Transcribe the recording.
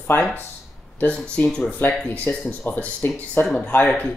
Finds doesn't seem to reflect the existence of a distinct settlement hierarchy.